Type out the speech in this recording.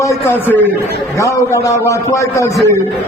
वाचवायचा असेल, गावगाडा वाचवायचा असेल.